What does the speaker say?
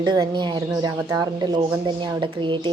തന്നെയായിരുന്നു, ഒരു അവതാറിന്റെ ലോകം തന്നെ അവിടെ ക്രിയേറ്റ്.